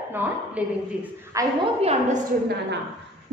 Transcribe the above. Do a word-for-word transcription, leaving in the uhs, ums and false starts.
Non-living things. I hope you understood, Nana.